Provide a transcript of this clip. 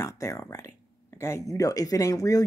Out there already. Okay? You know, if it ain't real,